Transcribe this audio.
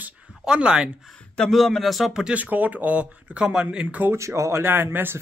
Online. Der møder man altså op på Discord, og der kommer en coach og lærer en masse.